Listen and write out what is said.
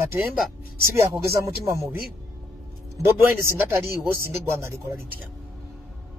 Katemba, si byakwogeza mutima mubi. Bobi Wine singa taliiwo, singa eggwanga likola litya?